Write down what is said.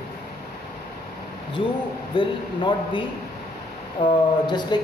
You will not be just like.